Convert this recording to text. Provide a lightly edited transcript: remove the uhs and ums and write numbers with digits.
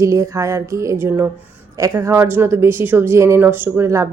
ঝিলিয়ে খায় আর কি। এই জন্য একা খাওয়ার জন্য তো বেশি সবজি এনে নষ্ট করে লাভ।